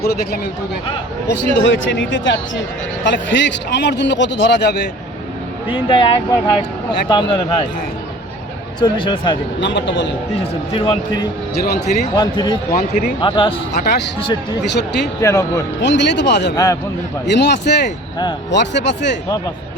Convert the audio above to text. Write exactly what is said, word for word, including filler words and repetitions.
করে দেখলাম ইউটিউবে, পছন্দ হয়েছে, নিতে চাচ্ছি, তাহলে ফিক্সড আমার জন্য কত ধরা যাবে? তিনটা একবার ভাই, কোনো দাম জানে ভাই। হ্যাঁ। চল্লিশ হাজার ছাড় দেবো। নাম্বারটা বলেন। তিনশো চল্লিশ, zero one three zero one three one three one three আঠাশ আঠাশ তেষট্টি তেষট্টি তিরানব্বই। ফোন দিলেই তো পাওয়া যাবে। হ্যাঁ, ফোন দিলে পাই। ইমো আছে? হ্যাঁ। হোয়াটসঅ্যাপ আছে? সব আছে।